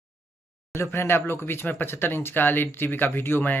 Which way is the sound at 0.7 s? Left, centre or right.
Left.